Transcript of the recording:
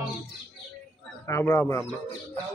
Ram Ram Ram Ram.